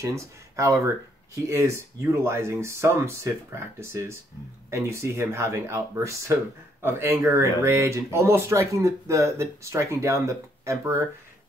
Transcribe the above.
However, he is utilizing some Sith practices, and you see him having outbursts of anger and rage and almost striking down the Emperor.